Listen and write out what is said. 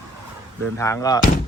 เดินทางก็